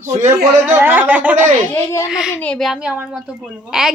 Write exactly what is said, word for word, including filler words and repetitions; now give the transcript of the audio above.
শুয়ে পড়েছো খাওয়া দাওয়া করে? যে যেরকম ভাবে নেবে, আমি আমার মতো বলবো। এক।